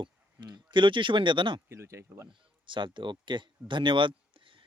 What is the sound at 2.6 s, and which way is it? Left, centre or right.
Speech, right.